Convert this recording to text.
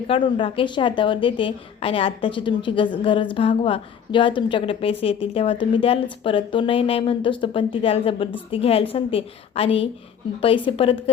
काढून राकेशच्या हातावर देते आणि आत्ताची तुमची गरज भागवा, जेव्हा तुमच्याकडे पैसे येतील तेव्हा तुम्ही द्यालच परत. तो नाही नाही म्हणतोच तो, पण ती त्याला जबरदस्ती घ्यायला सांगते आणि पैसे परत.